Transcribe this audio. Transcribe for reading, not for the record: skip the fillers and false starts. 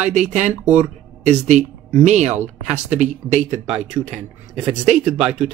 day 10, or is the mail has to be dated by 2/10? If it's dated by 2/10,